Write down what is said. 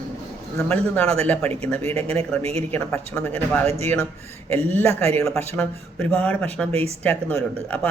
നമ്മളിൽ നിന്നാണ് അതെല്ലാം പഠിക്കുന്നത്. വീടെങ്ങനെ ക്രമീകരിക്കണം, ഭക്ഷണം എങ്ങനെ പാകം ചെയ്യണം, എല്ലാ കാര്യങ്ങളും. ഒരുപാട് ഭക്ഷണം വേസ്റ്റാക്കുന്നവരുണ്ട്. അപ്പോൾ